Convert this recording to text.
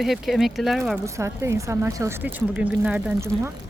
Hep ki emekliler var bu saatte. İnsanlar çalıştığı için bugün günlerden cuma.